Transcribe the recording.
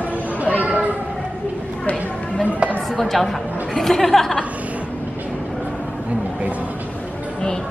会有一个，对，你们有吃过焦糖吗？那你杯子吗？嗯。